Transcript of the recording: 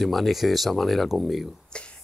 Se maneje de esa manera conmigo.